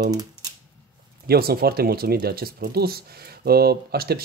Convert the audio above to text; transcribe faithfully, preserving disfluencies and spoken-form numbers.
Eu sunt foarte mulțumit de acest produs. Aștept.